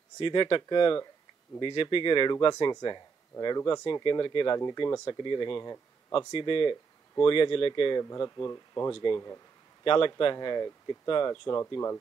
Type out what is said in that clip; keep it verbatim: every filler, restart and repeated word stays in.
सीधे टक्कर बीजेपी के रेणुका सिंह से है। रेणुका सिंह केंद्र की राजनीति में सक्रिय रही हैं, अब सीधे कोरिया जिले के भरतपुर पहुंच गई हैं। क्या लगता है, कितना चुनौती मानते?